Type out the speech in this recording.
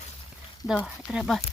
Да, треба.